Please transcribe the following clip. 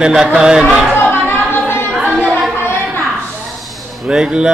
En la cadena. Regla.